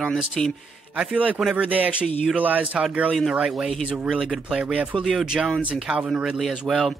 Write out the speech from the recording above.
On this team. I feel like whenever they actually utilize Todd Gurley in the right way, he's a really good player. We have Julio Jones and Calvin Ridley as well.